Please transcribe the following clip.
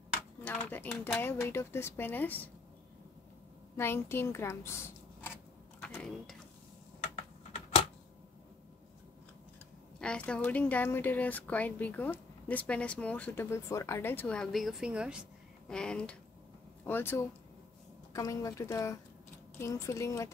Now the entire weight of this pen is 19 grams, and as the holding diameter is quite bigger, this pen is more suitable for adults who have bigger fingers. And also, coming back to the ink filling method.